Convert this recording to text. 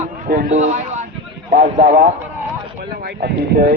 चेंडू 5 धावा. अतिशय.